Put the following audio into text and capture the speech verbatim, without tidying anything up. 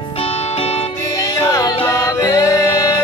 Un día a la vez.